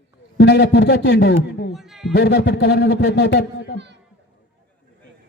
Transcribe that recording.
पुन्हा एकदा पुढचा चेंडू, जोरदार फटका मारण्याचा प्रयत्न होता.